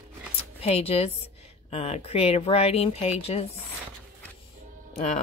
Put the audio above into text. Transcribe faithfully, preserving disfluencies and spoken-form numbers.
pages, uh, creative writing pages. Uh,